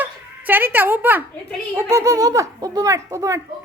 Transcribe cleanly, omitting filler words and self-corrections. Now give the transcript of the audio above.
ಚರಿತಾ, ಉಬ್ಬ ಉಬ್ಬ ಉಬ್ಬ ಉಬ್ಬ ಉಬ್ಬು ಮಾಡಿ, ಉಬ್ಬು ಮಾಡಿ.